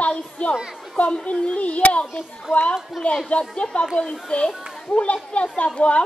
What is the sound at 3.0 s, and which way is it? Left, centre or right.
Speech, centre.